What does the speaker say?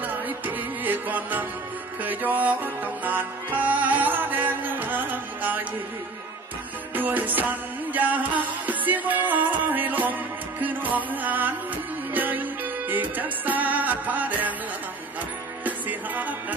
หลายปีก่อนนั้นเคยย้อนตำนานผาแดงนางไอ ด้วยสัญญา สิบ่ให้ลมคือน้องหานใหญ่อีกจักซาดผาแดงนางไอสิหากัน